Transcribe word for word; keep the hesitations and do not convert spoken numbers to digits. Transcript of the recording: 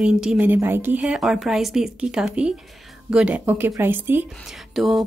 Green tea मैंने bye की है और प्राइस भी इसकी काफ़ी गुड है, ओके प्राइस थी। तो।